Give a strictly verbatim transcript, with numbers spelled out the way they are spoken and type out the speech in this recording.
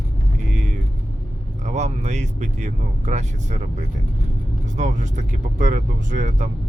І, а вам на іспиті, ну, краще це робити. Знову ж таки, попереду вже там.